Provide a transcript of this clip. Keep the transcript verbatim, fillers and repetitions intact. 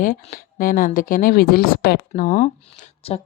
నేను అందుకనే విజిల్స్ పెట్టను. చక్క.